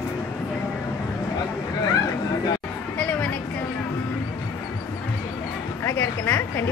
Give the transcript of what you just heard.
Hello, வணக்கம். அழகா இருக்குண்ணா. கண்டிப்பாக.